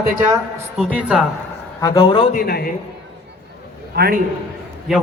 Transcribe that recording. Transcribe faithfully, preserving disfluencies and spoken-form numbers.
त्याच्या स्तुतीचा हा गौरव दिन आहे आणि या.